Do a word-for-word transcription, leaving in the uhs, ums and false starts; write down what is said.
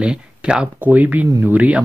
कि आप कोई भी नूरी।